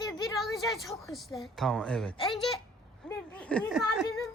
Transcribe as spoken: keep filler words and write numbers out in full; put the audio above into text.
Bir olunca çok hızlı. Tamam, evet. Önce büyük abimin.